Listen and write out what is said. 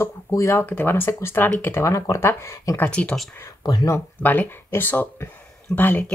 cuidado que te van a secuestrar y que te van a cortar en cachitos. Pues no, ¿vale? Eso, vale, que